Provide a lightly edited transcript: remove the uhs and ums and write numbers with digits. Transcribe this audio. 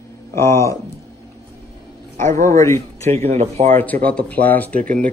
I've already taken it apart, took out the plastic and the